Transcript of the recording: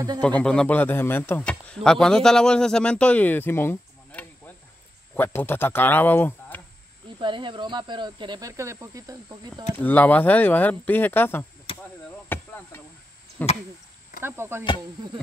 Por comprar una bolsa de cemento. No, ¿A cuánto está la bolsa de cemento, y Simón? Como 9.50. Pues puta, está cara, babo. Y parece broma, pero querés ver que de poquito en poquito va a La va a hacer y va a hacer pije casa. Despacio de dos plantas, la bolsa. Tampoco, Simón.